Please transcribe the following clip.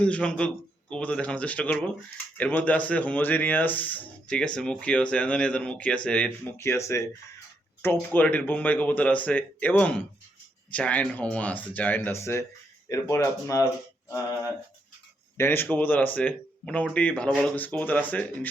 কিছু সংখ্যক কবুতর দেখানোর চেষ্টা করব। এর মধ্যে আছে হোমোজেনিয়াস, ঠিক আছে, মুখী আছে, অ্যান্ডোনিয়াজার মুখী আছে, রেড মুখী আছে, টপ কোয়ালিটির বোম্বাই কবুতর আছে এবং জায়ান্ট হোমা আছে, জায়ান্ট আছে। এরপরে আপনার ড্যানিশ কবুতর আছে, মোটামুটি ভালো ভালো কিছু কবুতর আছে।